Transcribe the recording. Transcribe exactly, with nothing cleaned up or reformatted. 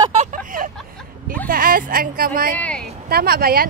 Itaas ang kamay. Okay. Tama ba yan?